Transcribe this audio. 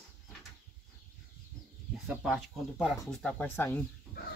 Essa parte quando o parafuso tá quase saindo.